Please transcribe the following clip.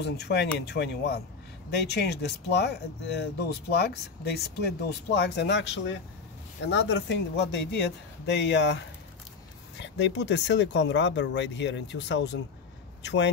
2020 and 21. They changed this plug, those plugs, they split those plugs, and actually another thing what they did, they put a silicone rubber right here in 2020.